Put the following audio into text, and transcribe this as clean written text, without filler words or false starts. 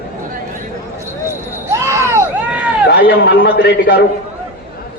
రాయం మన్మథ్ రెడ్డి గారు.